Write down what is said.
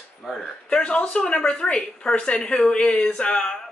Murder. There's also a number 3 person who is